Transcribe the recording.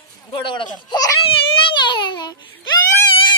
गोड गोड कर.